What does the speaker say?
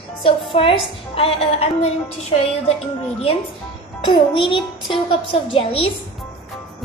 So first, I'm going to show you the ingredients. We need 2 cups of jellies.